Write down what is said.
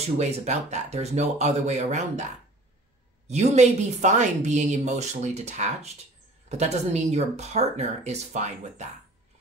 Two ways about that. There's no other way around that. You may be fine being emotionally detached, but that doesn't mean your partner is fine with that.